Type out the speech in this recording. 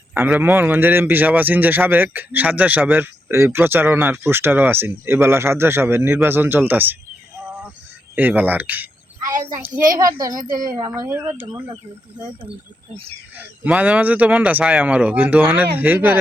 আমরা মোহনগঞ্জের এমপি সাহেব আছেন যে সাবেক সাজ্জাদ সাহেবের এই প্রচারণার পোস্টারও আছেন। এবেলা সাজ্জাদ সাহেবের নির্বাচন চলতেছে এই বেলা আর কি। মাঝে মাঝে তো মনটা চায় আমারও, কিন্তু অনেক।